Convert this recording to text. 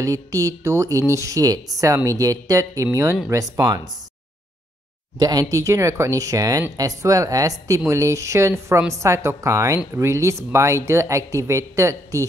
Ability to initiate cell-mediated immune response. The antigen recognition as well as stimulation from cytokine released by the activated T.